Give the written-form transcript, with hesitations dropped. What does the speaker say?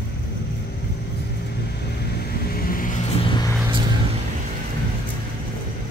(no speech)